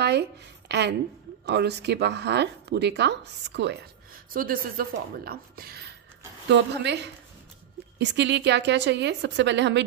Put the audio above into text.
By N और उसके बाहर पूरे का square. So this is the formula. तो अब हमें इसके लिए क्या क्या चाहिए? सबसे पहले हमें